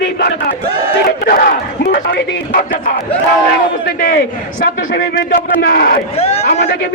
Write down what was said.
সংগ্রামী উপস্থিতি, ছাত্র শিবির বিরুদ্ধে নাই আমাদেরকে।